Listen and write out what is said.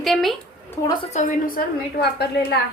इथे मी थोडंसं चवीनुसार मीठ वापरलेलं आहे.